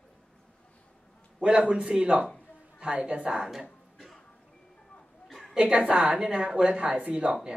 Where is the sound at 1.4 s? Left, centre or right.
Right.